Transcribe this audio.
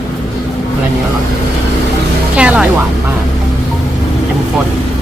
อะไรนี้อร่อย แค่อร่อย ไม่หวานมากเข้มข้น